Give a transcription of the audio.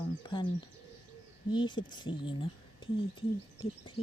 2024 นะที่